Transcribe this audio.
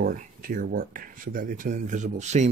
To your work so that it's an invisible seam.